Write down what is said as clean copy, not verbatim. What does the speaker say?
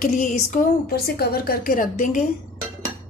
के लिए इसको ऊपर से कवर करके रख देंगे।